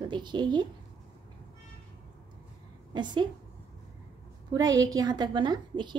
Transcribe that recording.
तो देखिए ये ऐसे पूरा एक यहाँ तक बना। देखिए।